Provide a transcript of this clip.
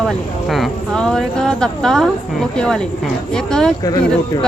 वाले और एक दत्ता गोकेवाले, एक.